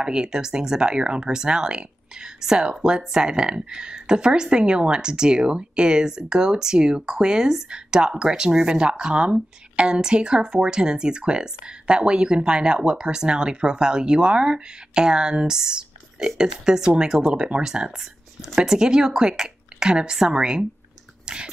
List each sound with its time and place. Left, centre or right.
0.0 s speech: right
17.9 s whispering: centre
18.5 s speech: centre
21.3 s a sound: right